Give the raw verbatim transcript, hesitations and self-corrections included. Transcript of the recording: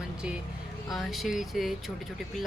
म्हणजे अं, शेळीचे छोटे छोटे पिल्लं.